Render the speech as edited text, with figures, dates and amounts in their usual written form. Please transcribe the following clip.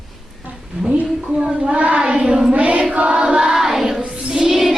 Миколаю, Миколаю, всі.